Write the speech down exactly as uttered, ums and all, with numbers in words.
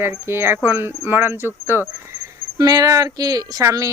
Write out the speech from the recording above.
আর কি। এখন মডার্ন যুগ তো, মেয়েরা আর কি স্বামী।